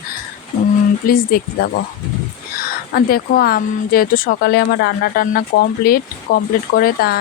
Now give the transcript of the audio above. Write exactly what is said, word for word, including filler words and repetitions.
Please দেখতে থাকো। আর দেখো, যেহেতু সকালে আমার রান্না টান্না কমপ্লিট কমপ্লিট করে তা।